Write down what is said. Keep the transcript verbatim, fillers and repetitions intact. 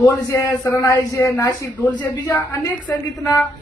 ઢોલ છે, શરણાઈ છે, નાસિક ઢોલ છે, બીજા અનેક સંગીતના.